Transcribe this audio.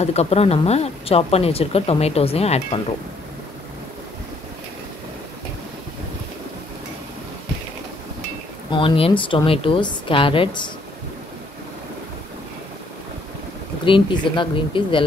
அதுக்கப்புறம் நம்ம சாப் பண்ணி வச்சுருக்க டொமேட்டோஸையும் ஆட் பண்ணுறோம். Onions, tomatoes, carrots, green peas இருந்தால் க்ரீன் பீஸ், இது.